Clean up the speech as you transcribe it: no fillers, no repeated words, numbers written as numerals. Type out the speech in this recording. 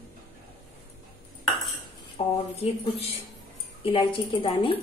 और ये कुछ इलायची के दाने।